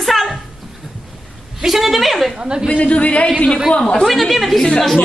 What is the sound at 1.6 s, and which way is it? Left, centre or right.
Speech, centre.